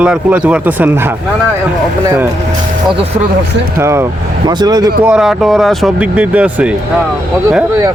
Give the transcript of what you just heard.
আর কুলাইতে পারতেছেন না। না না, মানে অজস্র ধরছে। হ্যাঁ, মাশাআল্লাহ, যে করা টরা সব দিক দিয়ে আছে। হ্যাঁ, অজস্রই।